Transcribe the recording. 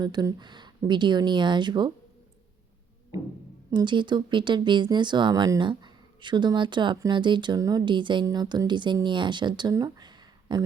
নতুন ভিডিও নিয়ে আসব। যেহেতু পিঠার বিজনেসও আমার না, শুধুমাত্র আপনাদের জন্য ডিজাইন, নতুন ডিজাইন নিয়ে আসার জন্য আমি।